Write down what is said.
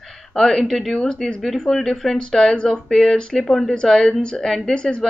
are introduced, these beautiful different styles of pair slip-on designs, and this is one